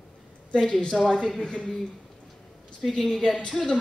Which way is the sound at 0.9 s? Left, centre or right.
Centre.